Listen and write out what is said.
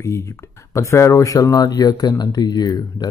Egypt. But Pharaoh shall not hearken unto you.